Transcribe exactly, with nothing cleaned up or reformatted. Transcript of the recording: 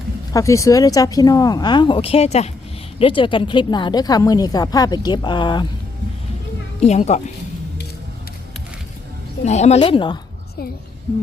ผักสวยๆเลยจ้าพี่น้องอ้าวโอเคจ้ะเดี๋ยวเจอกันคลิปหน้าเด้อค่ะมื้อนี้ก็พาไปเก็บอ่าอีหยังเกาะไหนเอามาเล่นเหรอ ใช่